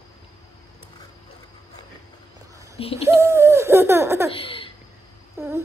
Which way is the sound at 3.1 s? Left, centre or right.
Centre.